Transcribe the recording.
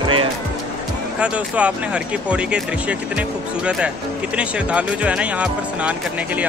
रहे हैं। देखा दोस्तों आपने हर की पौड़ी के दृश्य कितने खूबसूरत है, कितने श्रद्धालु जो है ना यहाँ पर स्नान करने के लिए।